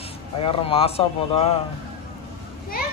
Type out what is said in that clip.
அயாரம் மாசா போதா.